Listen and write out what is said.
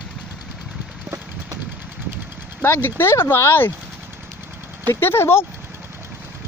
Đang trực tiếp anh Hoài. Trực tiếp Facebook.